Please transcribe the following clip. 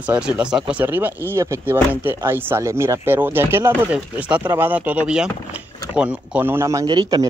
Vamos a ver si la saco hacia arriba y efectivamente ahí sale. Mira, pero de aquel lado está trabada todavía con una manguerita. Mira.